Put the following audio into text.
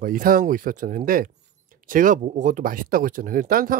막 이상한 거 있었잖아요. 근데 제가 먹어도 맛있다고 했잖아요. 딴 사람.